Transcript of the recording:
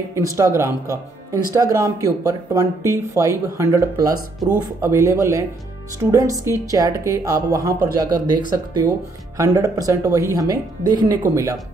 Instagram का। Instagram के ऊपर 2500 plus proof available हैं स्टूडेंट्स की चैट के, आप वहां पर जाकर देख सकते हो। 100% वही हमें देखने को मिला।